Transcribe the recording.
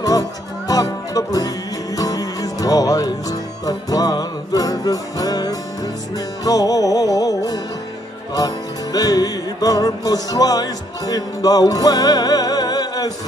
Up on the breeze, boys, that wonder the things we've known, that Labour must rise in the West.